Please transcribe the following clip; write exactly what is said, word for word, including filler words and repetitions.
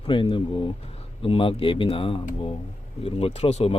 폰에 있는 뭐 음악 앱이나 뭐 이런 걸 틀어서 음악.